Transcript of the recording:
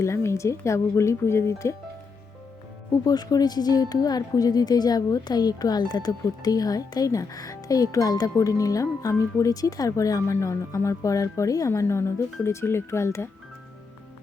এই যে যাবো বলেই পুজো দিতে। উপোস করেছি যেহেতু আর পুজো দিতে যাব, তাই একটু আলতা তো পরতেই হয়, তাই না? তাই একটু আলতা পরে নিলাম। আমি পরেছি, তারপরে আমার পরার পরেই আমার ননদও পরেছিল একটু আলতা।